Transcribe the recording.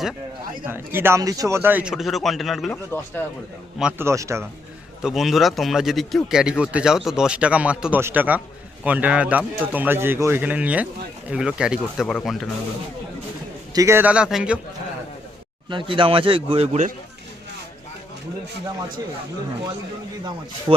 হ্যাঁ, কী দাম দিচ্ছ বদা এই ছোটো ছোটো কন্টেনারগুলো? 10 টাকা করে দাম। মাত্র 10 টাকা। তো বন্ধুরা, তোমরা যদি কেউ ক্যারি করতে চাও তো 10 টাকা, মাত্র 10 টাকা কন্টেনারের দাম। তো তোমরা যে কেউ এখানে নিয়ে এগুলো ক্যারি করতে পারো কন্টেনারগুলো। ঠিক আছে দাদা, thank you. আপনার কী দাম আছে গুড়ের? গুড়ের কি দাম আছে? গুড়ের কোয়ালিটি অনুযায়ী দাম আছে।